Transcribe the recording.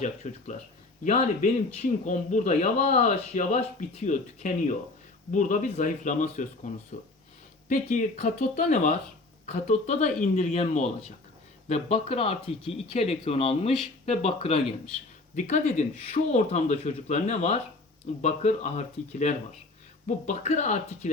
Çocuklar. Yani benim çinkom burada yavaş yavaş bitiyor, tükeniyor. Burada bir zayıflama söz konusu. Peki katotta ne var? Katotta da indirgenme olacak. Ve bakır artı 2, 2 elektron almış ve bakıra gelmiş. Dikkat edin, şu ortamda çocuklar ne var? Bakır artı 2'ler var. Bu bakır artı 2'ler.